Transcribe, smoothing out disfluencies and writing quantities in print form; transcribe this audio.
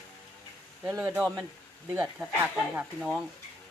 แล้วเลยดอมันเดือดคักๆก่อนค่ะพี่น้อง